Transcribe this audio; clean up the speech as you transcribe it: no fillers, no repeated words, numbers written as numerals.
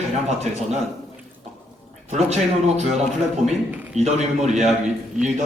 개념 파트에서는 블록체인으로 구현한 플랫폼인 이더리움을 이해하기